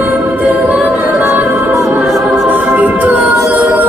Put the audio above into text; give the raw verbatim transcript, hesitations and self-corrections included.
Y todo.